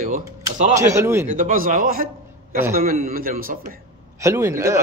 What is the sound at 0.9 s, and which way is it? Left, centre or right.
Speech, centre.